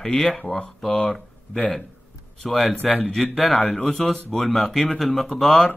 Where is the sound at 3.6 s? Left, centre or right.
Centre.